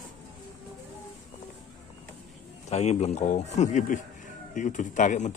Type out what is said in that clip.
Saiki blengko. Iki kudu ditarik.